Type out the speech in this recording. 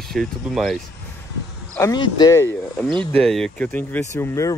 E tudo mais. A minha ideia é que eu tenho que ver se o meu